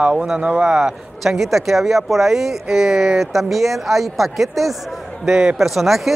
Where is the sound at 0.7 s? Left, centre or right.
Centre.